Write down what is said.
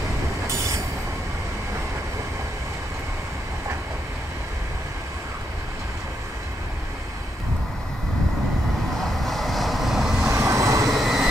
(no speech)